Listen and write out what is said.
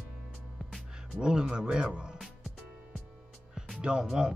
Rolly Marrero don't want